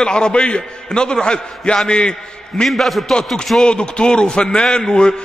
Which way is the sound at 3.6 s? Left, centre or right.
Left.